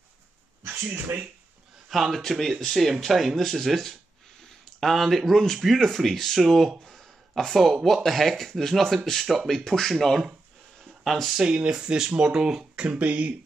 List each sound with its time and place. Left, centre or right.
0.7 s speech: right
1.9 s speech: centre
11.3 s speech: right
13.0 s speech: right